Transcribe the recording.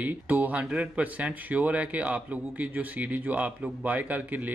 तो 100% श्योर है कि आप लोगों की जो सीडी जो आप लोग बाय करके ले